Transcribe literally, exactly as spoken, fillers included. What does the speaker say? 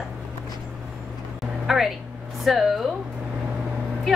Alrighty, so if you